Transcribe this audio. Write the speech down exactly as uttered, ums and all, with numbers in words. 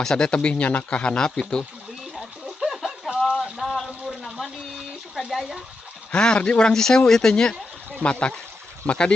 Sade tebih nyandak ka handap itu. Tebih atuh. Kalau da lembur nama di Sukajaya. Har di urang Cisewu ieu teh nya. Matak maka di.